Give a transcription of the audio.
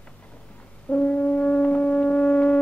(no speech)